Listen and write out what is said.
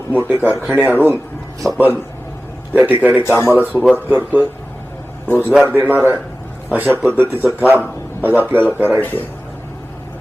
मोठे कारखाने आणून आपण त्या ठिकाणी कामाला सुरुवात करतोय, रोजगार देणार आहे. अशा पद्धतीचं काम आज आपल्याला करायचं आहे.